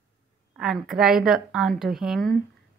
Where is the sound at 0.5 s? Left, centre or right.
Centre.